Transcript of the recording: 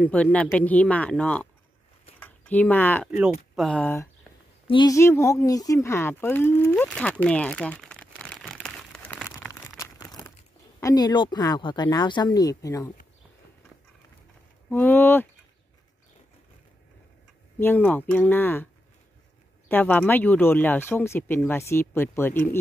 เพิ่นนั่นเป็นหิมะเนาะ หิมะลบ 26 25 ปื๊ด คักแน่จ้ะ อันนี้ลบ 5 ข้อยก็หนาวส่ำนี้พี่น้อง โอ้ย เมียงนอกเมียงนา แต่ว่ามาอยู่โดนแล้ว ทรงสิเป็นว่าสีเปิดๆ อิ่